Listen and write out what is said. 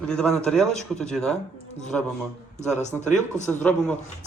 Давай на тарілочку тоді, да? Зробимо. Зараз на тарілку все зробимо.